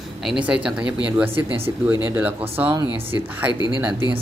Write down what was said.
Nah, ini saya contohnya punya dua sheet, yang sheet 2 ini adalah kosong, yang sheet hide ini nanti yang